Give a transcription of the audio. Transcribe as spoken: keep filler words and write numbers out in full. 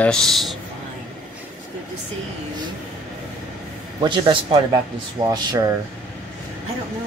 Yes. Fine. It's good to see you. What's your best part about this washer? I don't know.